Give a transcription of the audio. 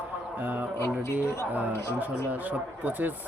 Already ইনশাল্লাহ সব process.